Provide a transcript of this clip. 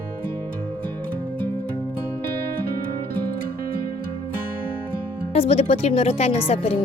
Зараз буде потрібно ретельно все перемішати.